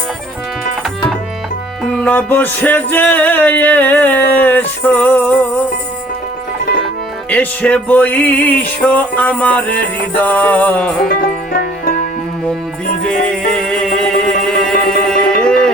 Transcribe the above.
নব সেজে এসো, এসে বইস আমার হৃদয় মন্দিরে।